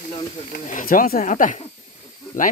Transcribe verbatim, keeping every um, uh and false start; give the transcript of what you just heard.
Chhewang आउता।